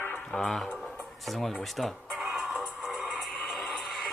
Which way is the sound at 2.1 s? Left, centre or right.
Centre.